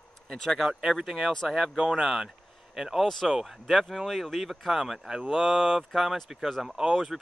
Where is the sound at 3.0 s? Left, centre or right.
Centre.